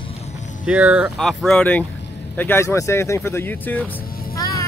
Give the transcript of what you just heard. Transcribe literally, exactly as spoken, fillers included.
Here, off-roading. Hey guys, want to say anything for the YouTubes? Hi.